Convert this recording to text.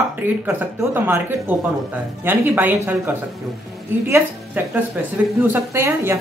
आप ट्रेड कर सकते हो तो मार्केट ओपन होता है, यानी कि by and cell कर सकते हो। ETF sector specific भी हो सकते हैं या।